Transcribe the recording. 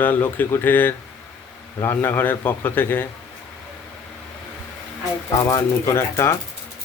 লক্ষ্মী কুঠিরের রান্নাঘরের পক্ষ থেকে আবার নতুন একটা।